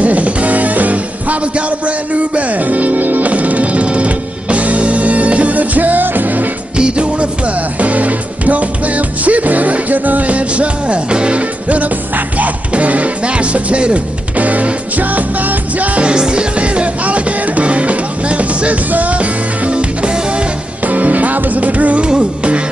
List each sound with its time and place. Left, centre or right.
0.0 s music: right
6.8 s music: right
7.8 s music: right
16.1 s music: right
20.8 s music: right
22.0 s music: right